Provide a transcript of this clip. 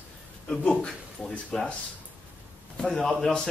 A book for this class. There are